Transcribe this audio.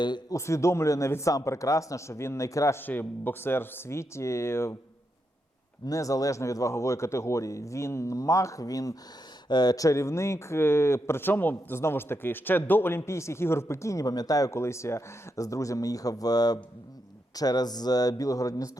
Усвідомлює навіть сам прекрасно, що він найкращий боксер в світі, незалежно від вагової категорії. Він маг, він чарівник. Причому, знову ж таки, ще до Олімпійських ігор в Пекіні, пам'ятаю, колись я з друзями їхав через Білгород-Дністровськ.